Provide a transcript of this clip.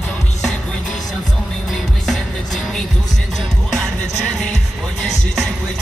一些规律，像丛林里危险的精灵，凸显着不安的肢体。我沿时间轨。